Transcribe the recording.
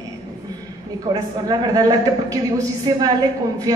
Mi corazón, la verdad, late porque digo, sí se vale confiar.